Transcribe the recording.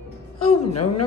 Oh, no, no.